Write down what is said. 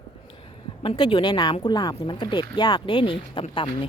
มันก็อยู่ในหนามกุหลาบนี่มันก็เด็ดยากเด้นี่ต่ำๆนี่